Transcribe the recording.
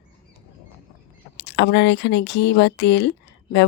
আপনারা এখানে ঘি বা তেল।